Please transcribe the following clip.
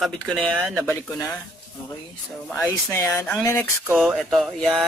Kabit ko na yan, nabalik ko na. Okay, so maayos na yan. Ang next ko, ito, yan.